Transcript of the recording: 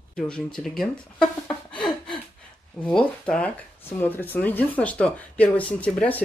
Я уже интеллигент. Вот так смотрится. Но единственное, что 1 сентября.